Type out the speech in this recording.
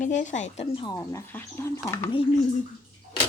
ไม่ได้ใส่ต้นหอมนะคะ ต้นหอมไม่มี